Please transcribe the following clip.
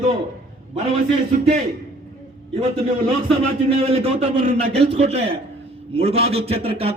ಭರವಸೆ ಸುದ್ದಿ. ಇವತ್ತು ನೀವು ಲೋಕಸಭಾ ಚುನಾವಣೆಯಲ್ಲಿ ಗೌತಮರನ್ನ ಗೆಲ್ಸ್ಕೊಟ್ರೆ ಮುಳಬಾಗಿಲು ಕ್ಷೇತ್ರಕ್ಕೆ.